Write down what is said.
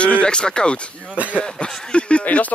Absoluut extra koud. Hey, dat is